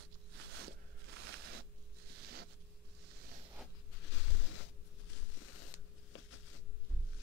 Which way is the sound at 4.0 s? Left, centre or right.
Left.